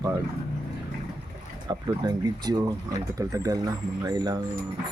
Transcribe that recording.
Upload ng video. Ang tagal-tagal na, mga ilang